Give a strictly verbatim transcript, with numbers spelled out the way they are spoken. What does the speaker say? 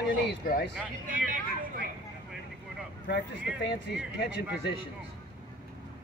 Your knees, Bryce. Practice the fancy catching positions.